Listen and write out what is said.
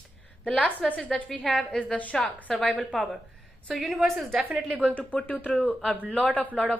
The last message that we have is the shark, survival power. So universe is definitely going to put you through a lot of